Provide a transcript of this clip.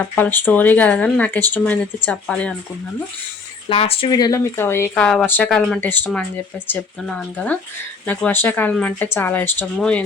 చెప్పాలి, స్టోరీ కాదు కానీ నాకు ఇష్టమైనది అయితే చెప్పాలి అనుకుంటున్నాను. లాస్ట్ వీడియోలో మీకు వర్షాకాలం అంటే ఇష్టం అని చెప్పేసి చెప్తున్నాను కదా. నాకు వర్షాకాలం అంటే చాలా ఇష్టము.